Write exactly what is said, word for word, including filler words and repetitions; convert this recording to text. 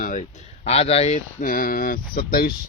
आहे. आज आहे सत्तावीस.